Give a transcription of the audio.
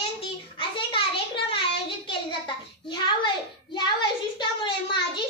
जयंती असे कार्यक्रम आयोजित केले जातात. ह्या वैशिष्ट्यामुळे माझी.